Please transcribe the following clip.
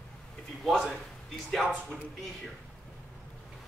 If he wasn't, these doubts wouldn't be here.